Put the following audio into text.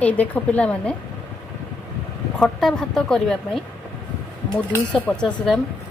ଏଇ ଦେଖ ପିଲାମାନେ, ଖଟା ଭାତ କରିବା ପାଇଁ ମୁଁ 250 ଗ୍ରାମ।